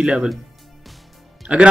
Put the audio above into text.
Level. अगर